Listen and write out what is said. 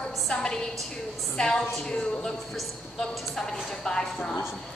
Somebody to sell to, look to somebody to buy from.